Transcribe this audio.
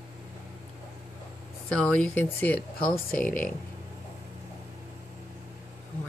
So you can see it pulsating. Oh my